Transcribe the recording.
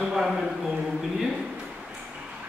Men kouruhrkin ie.